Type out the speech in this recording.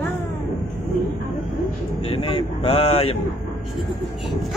Ini bayam.